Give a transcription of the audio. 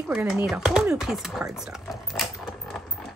We're gonna need a whole new piece of cardstock.